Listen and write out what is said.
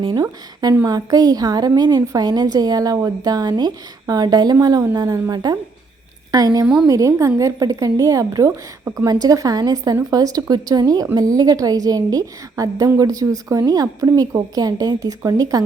నేను. అండ్ మా అక్క ఈ హారమే నేను ఫైనల్ చేయాలా వద్దా అని డైలమాలో ఉన్నానన్నమాట. ఆయనేమో మీరేం కంగారు పడకండి అబ్రో, ఒక మంచిగా ఫ్యాన్ వేస్తాను, ఫస్ట్ కూర్చొని మెల్లిగా ట్రై చేయండి, అద్దం కూడా చూసుకొని అప్పుడు మీకు ఓకే అంటే తీసుకోండి.